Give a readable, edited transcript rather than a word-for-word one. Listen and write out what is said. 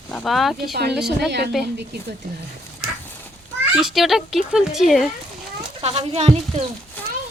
বাবা, কি সুন্দর সুন্দর পেঁপে। বিক্রি করতে পারবে। কিস্তি ওটা কি খুলছে? পাকা পেঁপে আনি তো।